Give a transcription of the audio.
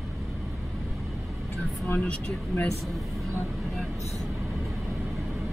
Da vorne steht Messe, Parkplatz.